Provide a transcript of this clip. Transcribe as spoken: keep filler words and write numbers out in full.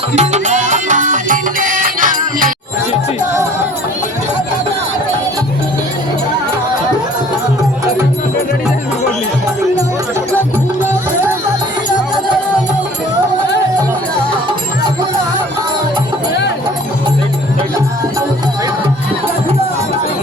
(no speech)